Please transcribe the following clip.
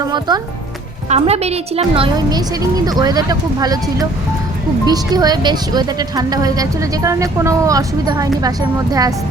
মতন। আমরা বেরিয়েছিলাম 9ই মে, সেদিন কিন্তু ওয়েদারটা খুব ভালো ছিল। খুব বৃষ্টি হয়ে বেশ ওয়েদারটা ঠান্ডা হয়ে গেছিলো, যে কারণে কোনো অসুবিধা হয়নি বাসের মধ্যে আসতে।